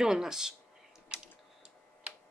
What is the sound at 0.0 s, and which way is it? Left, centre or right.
Speech, centre.